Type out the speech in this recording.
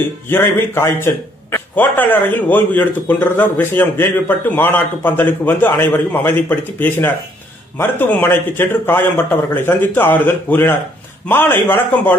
இரவில் காய்ச்சல். ஹோட்டல் அறையில் ஓய்வு எடுத்துக் கொண்டிருந்தவர் விஷயம் கேள்விப்பட்டு மாநாட்டு பந்தலுக்கு வந்து அனைவரையும் அமைதிப்படுத்தி பேசினார். மருத்துவமனைக்கு சென்று காயம்பட்டவர்களை சந்தித்து ஆறுதல் கூறினார். மாலை வழக்கம் போல.